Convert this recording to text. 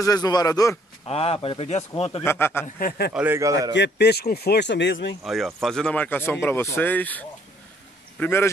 Vezes no varador? Ah, pode perder as contas, viu? Olha aí, galera. Aqui é peixe com força mesmo, hein? Aí, ó, fazendo a marcação pra vocês. Primeiro a